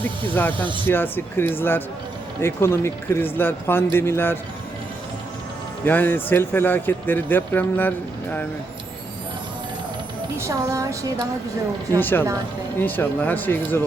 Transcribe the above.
Ki zaten siyasi krizler, ekonomik krizler, pandemiler, yani sel felaketleri, depremler yani. İnşallah her şey daha güzel olacak İnşallah, Bülent Bey. inşallah her şey güzel.